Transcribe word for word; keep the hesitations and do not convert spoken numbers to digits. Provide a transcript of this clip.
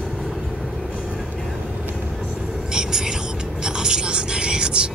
Neem verderop de afslag naar rechts.